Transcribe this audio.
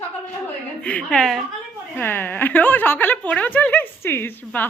হ্যাঁ হ্যাঁ, ও সকালে পড়েও চলে এসেছিস, বাহ।